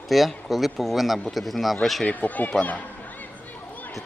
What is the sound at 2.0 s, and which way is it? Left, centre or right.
Speech, left.